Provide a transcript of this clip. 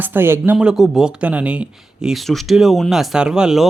సమస్త యజ్ఞములకు భోక్తనని, ఈ సృష్టిలో ఉన్న సర్వలోక.